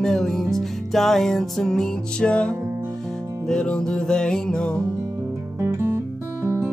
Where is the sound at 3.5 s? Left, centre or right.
Centre.